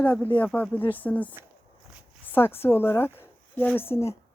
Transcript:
Bile yapabilirsiniz saksı olarak. Yarısını.